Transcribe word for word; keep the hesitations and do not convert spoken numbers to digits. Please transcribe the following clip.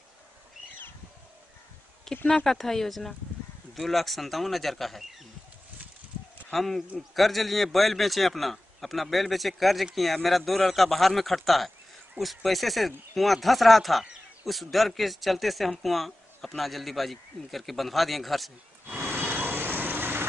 कितना का था योजना? दो लाख संतावन हजार का है। हम कर्ज लिए, बैल बेचे, अपना अपना बैल बेचे, कर्ज किए। मेरा दो लड़का बाहर में खटता है, उस पैसे से कुआं धंस रहा था, उस डर के चलते से हम कुआं अपना जल्दीबाजी करके बंधवा दिए घर से।